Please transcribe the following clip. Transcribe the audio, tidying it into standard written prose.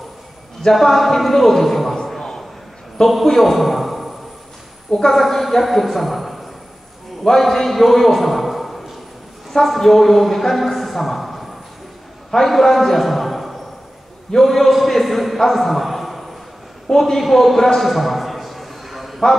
ジャパンテクノロジー様、トップヨー様、岡崎薬局様、YJ ヨーヨー様、サスヨーヨーメカニクス様、ハイドランジア様、ヨーヨースペースアズ様、44クラッシュ様、パー。